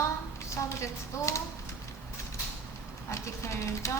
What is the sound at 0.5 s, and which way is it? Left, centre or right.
Speech, left.